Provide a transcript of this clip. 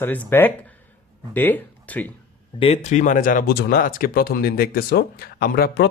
Is back day 3। Day 3 মানে যারা বুঝো না, আজকে প্রথম দিন দেখতেছো, আমরা।